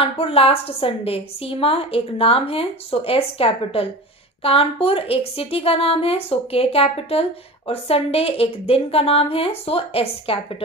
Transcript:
Kanpur last Sunday, सीमा एक नाम है सो S capital, Kanpur एक सिटी का नाम है सो के कैपिटल, और संडे एक दिन का नाम है सो एस कैपिटल।